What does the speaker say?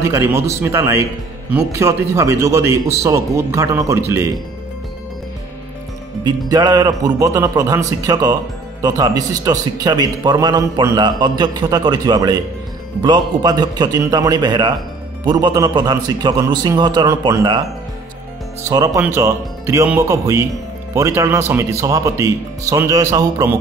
ଅଧିକାରୀ ମଧୁସ୍ମିତା ନାୟକ ମୁଖ୍ୟ ଅତିଥି ଭାବେ ଯୋଗଦେଇ ଉତ୍ସବକୁ ଉଦ୍ଘାଟନ କରିଥିଲେ। ବିଦ୍ୟାଳୟର ପୂର୍ବତନ ପ୍ରଧାନ ଶିକ୍ଷକ ତଥା ବିଶିଷ୍ଟ ଶିକ୍ଷାବିତ୍ ପରମାନନ୍ଦ ପଣ୍ଡା ଅଧ୍ୟକ୍ଷତା କରିଥିବା ବେଳେ ବ୍ଲକ ଉପାଧ୍ୟକ୍ଷ ଚିନ୍ତାମଣି ବେହେରା, ପୂର୍ବତନ ପ୍ରଧାନ ଶିକ୍ଷକ ନୃସିଂହ ଚରଣ ପଣ୍ଡା, ସରପଞ୍ଚ ତ୍ରିୟମ୍ବକ ଭୋଇ, ପରିଚାଳନା ସମିତି ସଭାପତି ସଞ୍ଜୟ ସାହୁ ପ୍ରମୁଖ।